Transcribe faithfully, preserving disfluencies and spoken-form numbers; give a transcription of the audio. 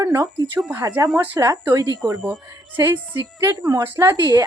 জন্য কিছু ভাজা মশলা তৈরি করব। সেই সিক্রেট মশলা দিয়ে।